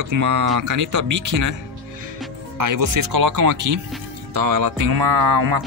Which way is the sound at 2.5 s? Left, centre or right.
Right.